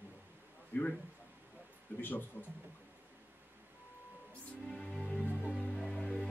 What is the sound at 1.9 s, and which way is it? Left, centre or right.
Speech, left.